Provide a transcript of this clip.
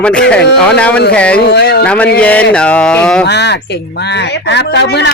มันแข็ง อ๋อ น้ำมันแข็ง โอ้ยโอเค น้ำมันเย็น อ๋อ เก่งมาก เก่งมากอ่ะปรบมือหน่อย.